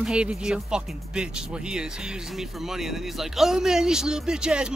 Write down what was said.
Hated you. He's a fucking bitch is what he is. He uses me for money and then he's like, oh man, this little bitch ass.